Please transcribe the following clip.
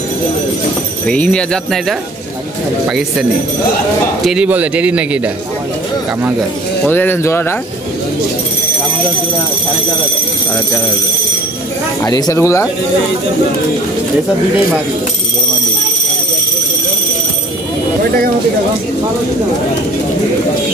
India জাত না এটা? পাকিস্তানি। টেরি বলে, টেরি নাকি এটা? কামাগার। কত যাচ্ছেন জোড়াটা? 4,500। আর এসারগুলা? এসব দুইটাই মাদি। কয় টাকা মতো?